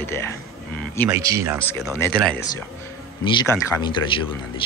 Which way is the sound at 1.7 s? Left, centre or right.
Centre.